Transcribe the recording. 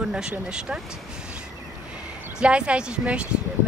Wunderschöne Stadt. Gleichzeitig möchte